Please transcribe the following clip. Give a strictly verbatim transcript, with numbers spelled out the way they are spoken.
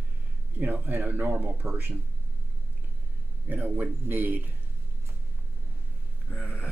You know, and a normal person, you know, wouldn't need. Uh,